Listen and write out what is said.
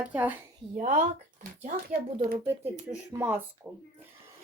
Як я буду робити цю ж маску?